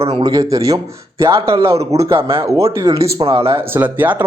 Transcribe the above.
உங்களுக்கே தெரியும். தியேட்டரில் அவர் கொடுக்காம ஓடிடி ரிலீஸ் பண்ணால சில தியேட்டர்.